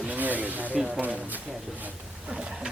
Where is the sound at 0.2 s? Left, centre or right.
Right.